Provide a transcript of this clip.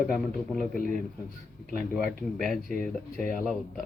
Comment రూపంలో తెలియజేయండి friends. ఇట్లాంటి వాటిని బ్యాన్ చేయాలా వద్దా?